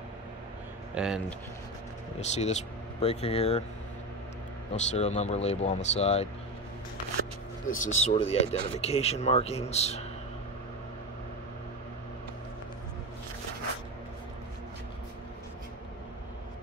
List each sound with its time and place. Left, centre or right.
0.9 s speech: centre
2.1 s speech: left
4.7 s speech: left
7.7 s speech: left